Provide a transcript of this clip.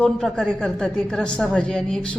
दोन प्रकारे करतात, एक रस्सा भाजी आणि एक.